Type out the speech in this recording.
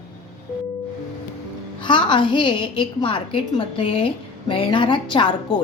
हा आहे एक मार्केटमध्ये मिळणारा चारकोल.